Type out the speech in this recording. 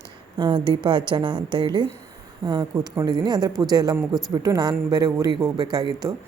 ದೀಪ ಹಚ್ಚೋಣ ಅಂತ ಹೇಳಿ ಕೂತ್ಕೊಂಡಿದ್ದೀನಿ. ಅಂದರೆ ಪೂಜೆ ಎಲ್ಲ ಮುಗಿಸ್ಬಿಟ್ಟು ನಾನು ಬೇರೆ ಊರಿಗೆ ಹೋಗಬೇಕಾಗಿತ್ತು.